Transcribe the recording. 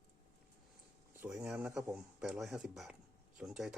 สวยงามนะครับผม 850 บาท สนใจ